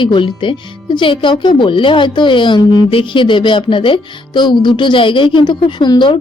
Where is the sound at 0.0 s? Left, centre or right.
Left.